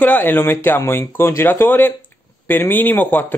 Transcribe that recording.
E lo mettiamo in congelatore per minimo 4